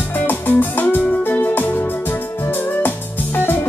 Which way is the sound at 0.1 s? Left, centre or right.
Left.